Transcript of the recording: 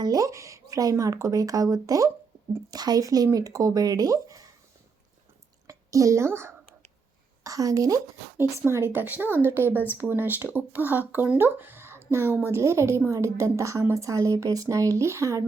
ಅಲ್ಲೇ ಫ್ರೈ ಮಾಡ್ಕೋಬೇಕಾಗುತ್ತೆ. High flame ಇಟ್ಕೋಬೇಡಿ. ಎಲ್ಲ ಹಾಗೆಯೇ ಮಿಕ್ಸ್ ಮಾಡಿದ ತಕ್ಷಣ 1 ಟೇಬಲ್ ಸ್ಪೂನಷ್ಟು ಉಪ್ಪು ಹಾಕ್ಕೊಂಡು ನಾವು ಮೊದಲೇ ರೆಡಿ ಮಾಡಿದ್ದಂತಹ ಮಸಾಲೆ ಪೇಸ್ಟ್ನ ಇಲ್ಲಿ ಆ್ಯಡ್.